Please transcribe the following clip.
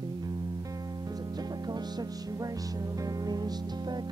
It's a difficult situation in these difficult.